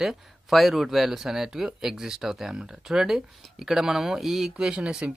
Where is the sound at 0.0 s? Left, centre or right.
Centre.